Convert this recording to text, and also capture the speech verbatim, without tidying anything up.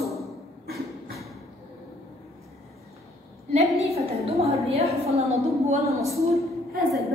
نبني فتهدمها الرياح فلا نضج ولا نصور. هذا.